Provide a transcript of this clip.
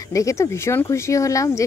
দেখে তো ভীষণ খুশি হলাম যে।